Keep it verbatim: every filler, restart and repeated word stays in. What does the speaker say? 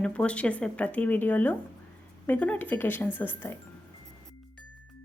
నేను పోస్ట్ చేసే ప్రతి వీడియోలో మీకు నోటిఫికేషన్స్ వస్తాయి.